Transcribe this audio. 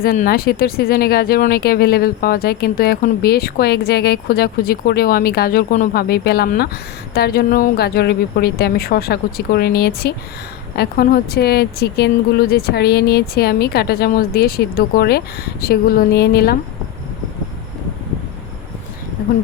না, শীতের সিজনে গাজর অনেক অ্যাভেলেবেল পাওয়া যায়, কিন্তু এখন বেশ কয়েক জায়গায় খোঁজাখুঁজি করেও আমি গাজর কোনোভাবেই পেলাম না। তার জন্য গাজরের বিপরীতে আমি শসা কুচি করে নিয়েছি। এখন হচ্ছে চিকেনগুলো যে ছাড়িয়ে নিয়েছি আমি কাঁটা চামচ দিয়ে সিদ্ধ করে সেগুলো নিয়ে নিলাম। এখন।